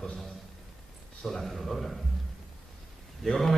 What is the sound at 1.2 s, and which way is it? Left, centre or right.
Speech, centre.